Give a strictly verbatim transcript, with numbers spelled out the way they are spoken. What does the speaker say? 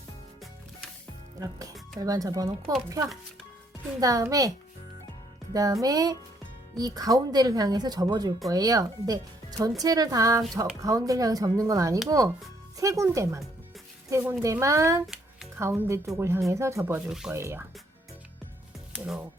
이렇게 절반 접어놓고 펴. 핀 다음에 그 다음에 이 가운데를 향해서 접어줄 거예요. 근데 전체를 다 저, 가운데를 향해서 접는 건 아니고 세 군데만, 세 군데만 가운데 쪽을 향해서 접어줄 거예요. 이렇게.